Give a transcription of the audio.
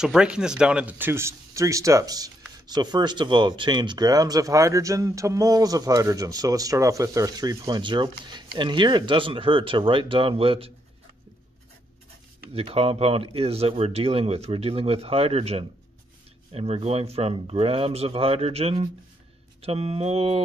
So breaking this down into three steps. So first of all, change grams of hydrogen to moles of hydrogen. So let's start off with our 3.0. And here it doesn't hurt to write down what the compound is that we're dealing with. We're dealing with hydrogen. And we're going from grams of hydrogen to moles.